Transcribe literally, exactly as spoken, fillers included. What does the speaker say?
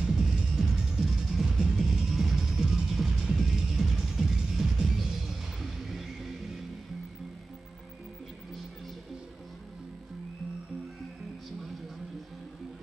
(no speech)